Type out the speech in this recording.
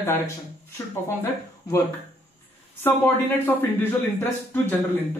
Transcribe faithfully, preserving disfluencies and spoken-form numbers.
Direction, should perform that work. Subordinates of individual interest to general interest.